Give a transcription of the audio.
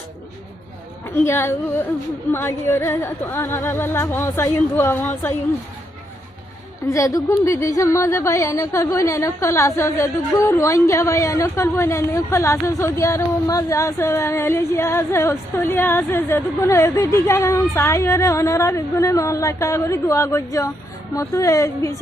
Giya magiyóre onorallá foóñsaiyum, dua foóñsaiyum. Zeduggún bidecór mazé báiyain ókkol, bóinain ókkol asó, zeduggún Ruáingga báiyain ókkol, bóinain ókkol asó, Saudi Arobor mazé asé, Malaysia asé, Australia asé, zeduggún e bidiyó gán saiyóre onora beggúne molla ekka gorí dua goijjó. Mottú e beci.